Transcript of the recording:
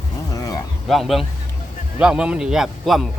ลองเบิ่ง ลองเบิ่งมันสิแซ่บความ